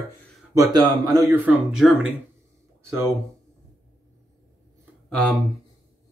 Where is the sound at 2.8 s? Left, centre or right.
Centre.